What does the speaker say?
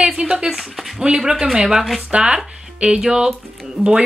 Siento que es un libro que me va a gustar. Yo voy